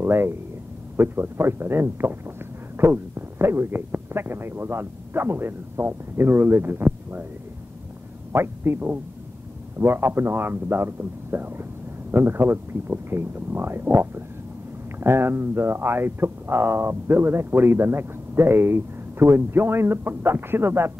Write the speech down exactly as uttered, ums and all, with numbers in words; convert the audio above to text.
Play, which was first an insult to close segregate. Secondly, it was a double insult in a religious play. White people were up in arms about it themselves. Then the colored people came to my office. And uh, I took a bill of equity the next day to enjoin the production of that.